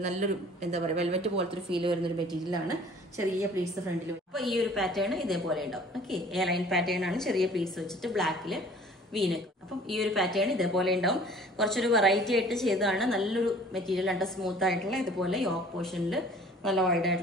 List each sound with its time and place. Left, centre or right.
0.0 s speech: right
4.3 s a woman's voice: centre